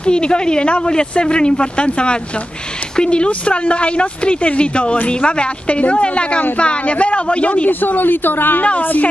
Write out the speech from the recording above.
Come dire, Napoli ha sempre un'importanza maggiore. Quindi lustro ai nostri territori, vabbè, al territorio della Campania, però voglio dire non solo litorale, no, sì.